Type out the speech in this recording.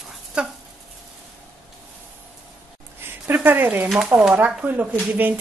Fatto. Prepareremo ora quello che diventa.